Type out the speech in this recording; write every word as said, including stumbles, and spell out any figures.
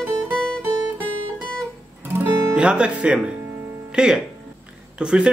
यहाँ तक सेम है, ठीक है। तो फिर से।